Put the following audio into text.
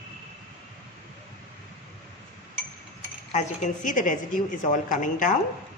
As you can see, the residue is all coming down.